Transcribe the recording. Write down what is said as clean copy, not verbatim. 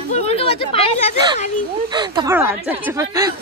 थप्पड हान्छ।